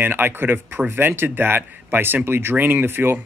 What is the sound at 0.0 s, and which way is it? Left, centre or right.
Speech, right.